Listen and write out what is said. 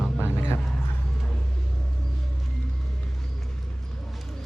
อกบ้างนะครับ